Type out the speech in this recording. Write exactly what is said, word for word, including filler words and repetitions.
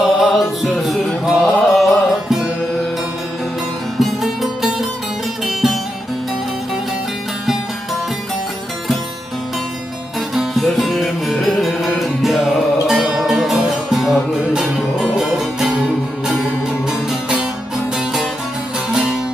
Sözüm haktır. Sözümün yalanı yoktur.